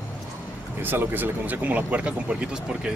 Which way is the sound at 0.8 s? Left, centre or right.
Right.